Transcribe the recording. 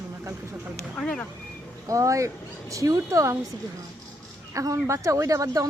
না কালকে সকালবেলা। কয় শিউর তো? আমি বলছি কি হ্যাঁ। এখন বাচ্চা ওইটা বাদ দিয়ে।